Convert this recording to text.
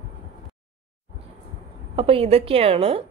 അപ്പോൾ ഇതൊക്കെയാണ്.